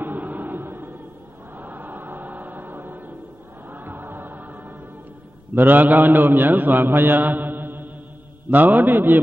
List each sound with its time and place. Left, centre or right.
0.0 s music: right
1.6 s choir: right
3.7 s music: right
5.5 s mantra: right
8.5 s a man's voice: right